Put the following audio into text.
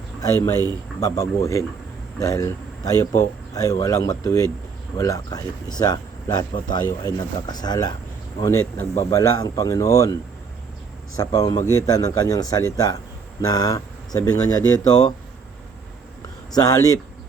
Ay may babaguhin dahil tayo po ay walang matuwid, wala kahit isa. Lahat po tayo ay nagkakasala. Ngunit nagbabala ang Panginoon sa pamamagitan ng kanyang salita na sabi nga niya dito, sa halip.